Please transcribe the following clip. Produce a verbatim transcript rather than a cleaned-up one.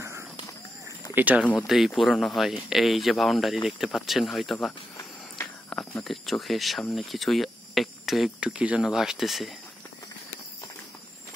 এটার মধ্যেই পুরনো হয়। এই যে বাউন্ডারি দেখতে পাচ্ছেন, হয়তোবা আপনাদের চোখের সামনে কিছুই একটু একটু কি যেন ভাসতেছে।